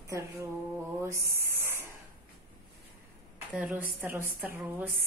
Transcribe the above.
Terus.